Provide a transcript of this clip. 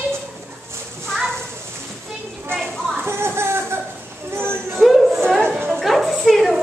Pass gingerbread on. Please, sir, I've got to see the